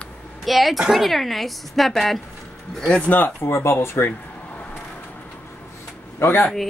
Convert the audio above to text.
Yeah, it's pretty darn nice. It's not bad. It's not for a bubble screen. Okay.